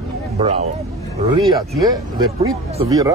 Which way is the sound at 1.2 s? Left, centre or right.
Centre.